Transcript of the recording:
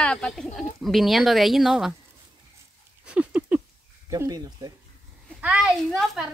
Viniendo de ahí no va. ¿Qué opina usted? Ay, no,